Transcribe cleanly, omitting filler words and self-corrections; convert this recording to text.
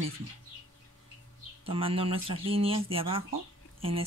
Mismo, tomando nuestras líneas de abajo en